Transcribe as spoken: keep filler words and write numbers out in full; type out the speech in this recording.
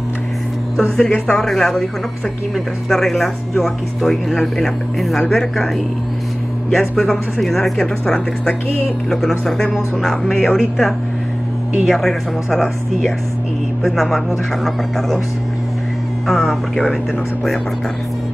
Entonces él ya estaba arreglado, dijo, no, pues aquí mientras tú te arreglas, yo aquí estoy en la, en la, en la alberca y ya después vamos a desayunar aquí al restaurante que está aquí, lo que nos tardemos una media horita y ya regresamos a las sillas. Y pues nada más nos dejaron apartar dos, ah, porque obviamente no se puede apartar.